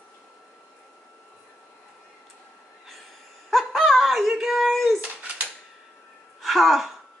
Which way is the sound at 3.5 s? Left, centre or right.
Centre.